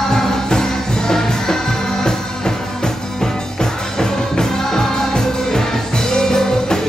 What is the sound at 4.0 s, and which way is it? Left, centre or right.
Music, centre.